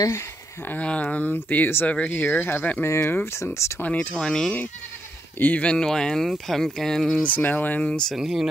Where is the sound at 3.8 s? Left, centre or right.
Centre.